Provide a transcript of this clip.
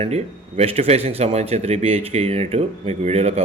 అండి. West facing సంబంధించిన 3 BHK unit మీకు వీడియోలో.